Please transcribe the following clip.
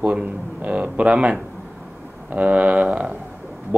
Peraman.